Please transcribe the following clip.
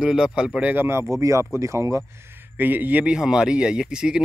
फल पड़ेगा। मैं वो भी आपको दिखाऊंगा कि ये भी हमारी है, ये किसी की।